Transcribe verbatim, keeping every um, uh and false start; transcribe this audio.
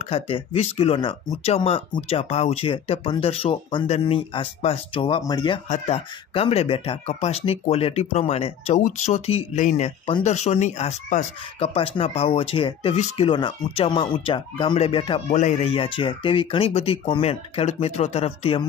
ખાતે વીસ કિલોના ઊંચામાં ઊંચા ભાવ છે તે પંદરસો પંદરની આસપાસ જોવા મળ્યા હતા. ગામડે બેઠા કપાસની ક્વોલિટી પ્રમાણે ચૌદસોથી લઈને પંદરસોની આસપાસ કપાસના ભાવો છે તે વીસ કિલોના ઊંચામાં ઊંચા ગામડે બેઠા બોલાઈ રહ્યા છે તેવી ઘણી બધી કોમેન્ટ ખેડૂત મિત્રો તરફથી અમને.